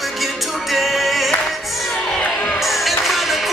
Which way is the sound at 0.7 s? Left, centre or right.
Centre.